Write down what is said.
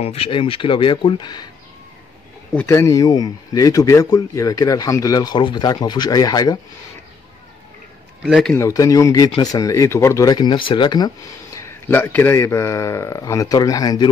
ومفيش اي مشكلة وبياكل، وتاني يوم لقيته بياكل، يبقى كده الحمد لله الخروف بتاعك ما فيهوش اي حاجة. لكن لو تاني يوم جيت مثلا لقيته برضو راكن نفس الركنه، لا كده يبقى هنضطر ان إحنا نديله.